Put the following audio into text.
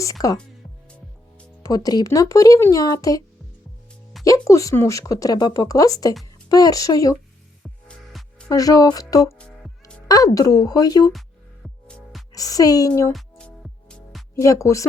Вузька. Потрібно порівняти. Яку смужку треба покласти першою? Жовту, а другою синю. Яку